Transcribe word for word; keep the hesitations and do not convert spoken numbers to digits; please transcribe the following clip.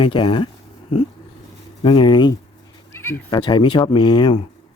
ไงจ๋าหึ ว่าไง ตาชัยไม่ชอบแมว